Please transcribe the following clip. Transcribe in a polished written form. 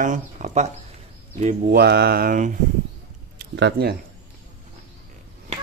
Apa? Dibuang dratnya.